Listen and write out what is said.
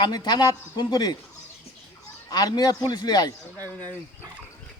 আমি থানাত ফোন করি, আর্মি আর পুলিশ লিয়ে I.